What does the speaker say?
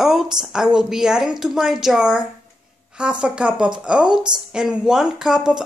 Oats, I will be adding to my jar half a cup of oats and 1 cup of